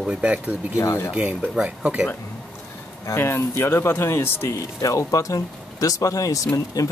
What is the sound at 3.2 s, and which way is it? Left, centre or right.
Speech, left.